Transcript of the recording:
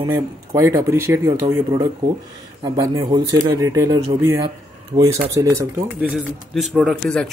मैं quite appreciate करता हूँ ये प्रोडक्ट को। आप बाद में होलसेलर, रिटेलर जो भी है आप वो हिसाब से ले सकते हो। This product is.